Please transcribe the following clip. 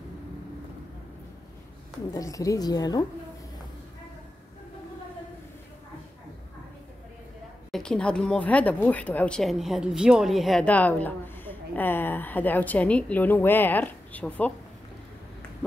هذا ال gris ديالو. لكن هذا الموف هذا بوحدو عاوتاني، هذا ال violet هذا ولا هذا عاوتاني لونه واعر. شوفوا.